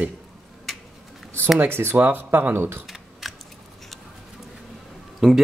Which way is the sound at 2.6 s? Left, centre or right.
Right.